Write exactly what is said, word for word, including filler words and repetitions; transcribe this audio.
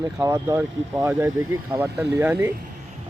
খাবার দাবার কি পাওয়া যায় দেখি, খাবারটা নিয়ে আনি।